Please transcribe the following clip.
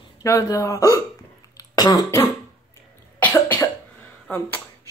No.